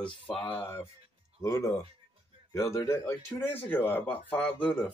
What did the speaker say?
5 Luna the other day, like 2 days ago, I bought 5 Luna.